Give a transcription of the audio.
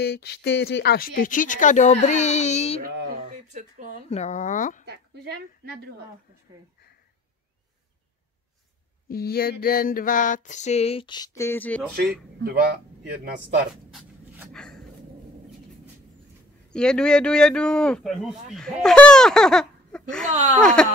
4 a špičička, dobrý. Předklon. No. Tak, můžem na druhou. 1, 2, 3, 4. 3, 2, 1, start. Jedu, jedu, jedu. To je hustý.